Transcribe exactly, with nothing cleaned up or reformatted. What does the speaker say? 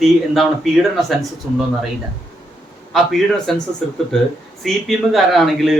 എന്താണ് പീഡന സെൻസസ് ഉണ്ടോന്ന് അറിയില്ല. ആ പീഡന സെൻസസ് എടുത്തിട്ട് സി പി എമ്മുകാരാണെങ്കിൽ.